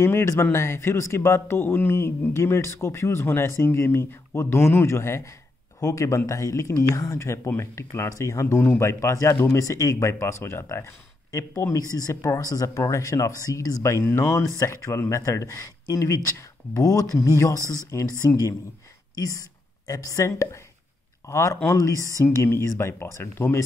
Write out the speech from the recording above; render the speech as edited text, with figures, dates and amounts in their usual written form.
Gametes बनना है, फिर उसके बाद तो उन गेमेट्स को फ्यूज़ होना है, सिंगेमी, वो दोनों जो है होके बनता है। लेकिन यहाँ जो है एपोमिक्टिक प्लांट्स है, यहाँ दोनों बाईपास या दो में से एक बाईपास हो जाता है। Apomixis is a process of production of seeds by non-sexual method in which both meiosis and syngamy is absent or only syngamy is bypassed। दो में।